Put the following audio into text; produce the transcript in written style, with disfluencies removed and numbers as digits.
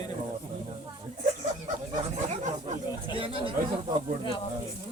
మైసూర్ పాక్ కూడా.